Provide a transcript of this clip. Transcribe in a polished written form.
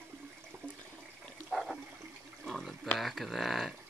On the back of that,